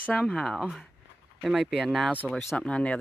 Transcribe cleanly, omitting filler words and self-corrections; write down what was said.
Somehow, there might be a nozzle or something on the other.